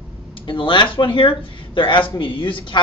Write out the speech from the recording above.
In the last one here, they're asking me to use a